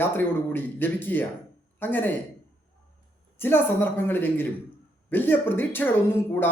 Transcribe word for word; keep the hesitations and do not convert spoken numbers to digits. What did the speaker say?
യാത്രയോടുകൂടി ലഭിക്കുകയാണ്. അങ്ങനെ ചില സന്ദർഭങ്ങളിലെങ്കിലും വലിയ പ്രതീക്ഷകളൊന്നും കൂടാതെ.